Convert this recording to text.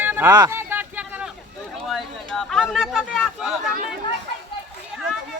હા. આમ ના તો આ છોકરાને.